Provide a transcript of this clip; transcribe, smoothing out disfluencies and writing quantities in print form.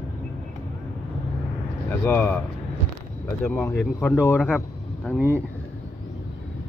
แล้วก็ เราจะมองเห็นคอนโดนะครับทางนี้